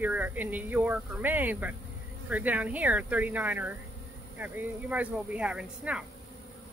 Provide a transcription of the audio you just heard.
You're in New York or Maine, but for down here, 39 or, I mean, you might as well be having snow.